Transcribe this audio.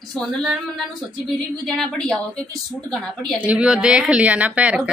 सोनल ने मन्ने न्यू सोची भी रिव्यू देना बढ़िया हो, क्योंकि सूट घणा बढ़िया ये भी वो देख लिया ना पहर के।